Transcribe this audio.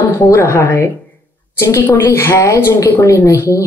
हो रहा है, जिनकी कुंडली है, जिनकी कुंडली नहीं।